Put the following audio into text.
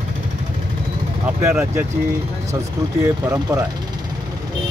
आपल्या राज्याची संस्कृती आहे, परंपरा आहे.